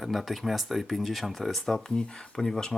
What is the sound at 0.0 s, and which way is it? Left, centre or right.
Speech, centre.